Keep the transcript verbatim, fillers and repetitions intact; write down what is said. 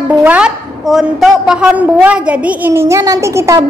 Buat untuk pohon buah. Jadi ininya nanti kita